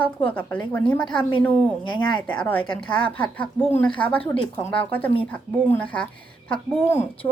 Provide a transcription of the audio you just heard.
รอบครัวกับป้าเล็กวันนี้มาทำเมนูง่ายๆ แต่อร่อยกันค่ะ ผัดผักบุ้งนะคะ วัตถุดิบของเราก็จะมีผักบุ้งนะคะ ผักบุ้ง